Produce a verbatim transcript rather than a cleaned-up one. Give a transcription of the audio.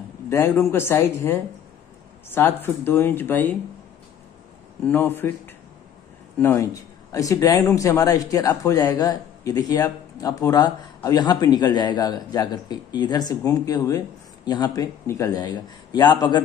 Drawing room का size है सात फीट दो inch by now feet now inch. इसी ड्राइंग रूम से हमारा स्टेयर अप हो जाएगा। ये देखिए आप, अप हो रहा, अब यहाँ पे निकल जाएगा जाकर के, इधर से घूम के हुए यहाँ पे निकल जाएगा। या आप अगर।